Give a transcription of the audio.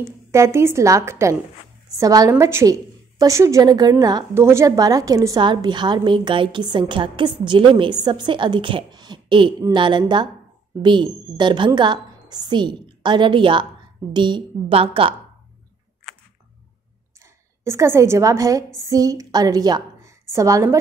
33 lakh ton. सवाल number 6, पशु जनगणना 2012 के अनुसार बिहार में गाय की संख्या किस जिले में सबसे अधिक है? A Nalanda, B Darbhanga, C Araria, D Banka. इसका सही जवाब है सी अररिया। सवाल नंबर